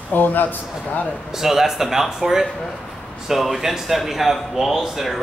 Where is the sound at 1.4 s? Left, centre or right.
Centre.